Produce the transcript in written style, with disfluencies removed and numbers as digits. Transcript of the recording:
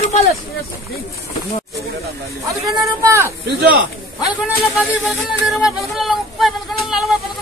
రూపాయలు, 11 రూపాయలు, 11 10, 11 20, 11 30, 11 40.